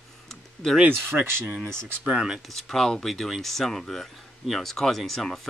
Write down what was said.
There is friction in this experiment that's probably doing some of the, you know, it's causing some effect.